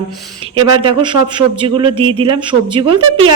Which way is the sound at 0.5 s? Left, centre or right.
Centre.